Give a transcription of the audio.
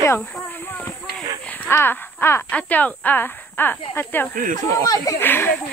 Tiong. Ah, ah, ah, Tiong, ah, ah, ah, Tiong.